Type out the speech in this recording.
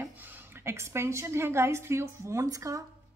Expansion है guys three of wands का।